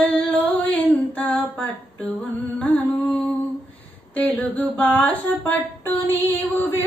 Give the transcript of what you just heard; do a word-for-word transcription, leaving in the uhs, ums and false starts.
లో ఎంత పట్టు ఉన్నను తెలుగు భాష పట్టు నీవు.